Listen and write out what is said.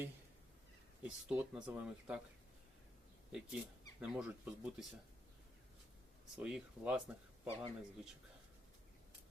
Істот, називаємо їх так, які не можуть позбутися своїх власних поганих звичок.